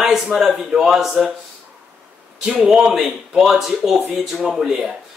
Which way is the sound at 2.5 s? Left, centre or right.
Centre.